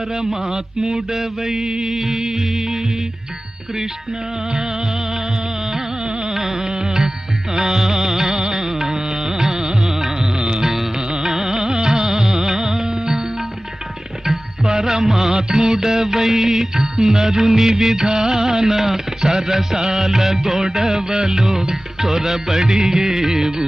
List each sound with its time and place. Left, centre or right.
0.1 s mantra: centre
1.9 s music: centre
4.5 s music: centre
6.1 s music: right
6.3 s music: centre
6.6 s music: right
7.5 s mantra: centre
7.8 s music: centre; by 10.6 s right
10.6 s music: centre